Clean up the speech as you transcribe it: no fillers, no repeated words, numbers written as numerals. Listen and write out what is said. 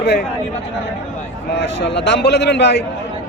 মাশাআল্লাহ, দাম বলে দেবেন ভাই।